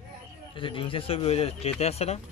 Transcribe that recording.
ড্রিঙ্কসের ছবি ওই যে ট্রেতে আছে না?